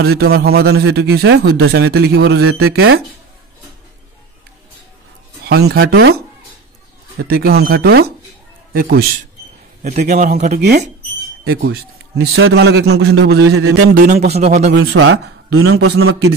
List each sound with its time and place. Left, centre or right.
0.2 s a man's voice: right
5.4 s a man's voice: right
7.2 s a man's voice: right
14.7 s a man's voice: right